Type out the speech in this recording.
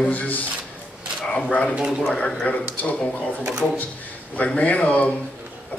It was just, I'm riding on the boat. I got a telephone call from my coach. It was like, man, I